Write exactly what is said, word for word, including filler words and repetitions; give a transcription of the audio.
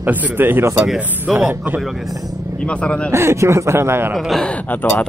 そしてヒロさんです。どうも、加藤弘明です。今更ながら。今更ながら。あとは。